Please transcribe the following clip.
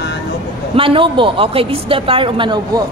Manobo. Okay, this is the attire of Manobo.